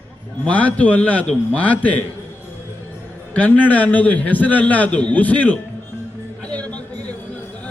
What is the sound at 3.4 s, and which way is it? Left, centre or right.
A man's voice, centre.